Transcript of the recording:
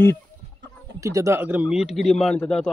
की ज़्यादा अगर मीट की डिमांड ज़्यादा तो।